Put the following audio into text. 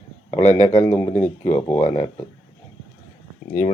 അവൾ എന്നെക്കാളും മുമ്പിൽ നിൽക്കുക പോകാനായിട്ട്. നീ.